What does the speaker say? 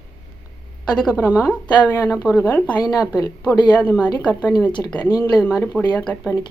அதுக்கப்புறமா தேவையான பொருட்கள் பைனாப்பிள் பொடியாக இது மாதிரி கட் பண்ணி வச்சுருக்கேன். நீங்களும் இது மாதிரி பொடியாக கட் பண்ணிக்க.